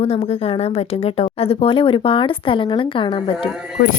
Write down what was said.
നമുക്ക് കാണാൻ പറ്റും കേട്ടോ. അതുപോലെ ഒരുപാട് സ്ഥലങ്ങളും കാണാൻ പറ്റും.